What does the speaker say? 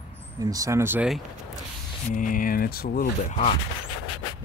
in San Jose, and it's a little bit hot.